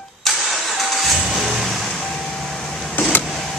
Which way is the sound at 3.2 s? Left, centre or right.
Centre.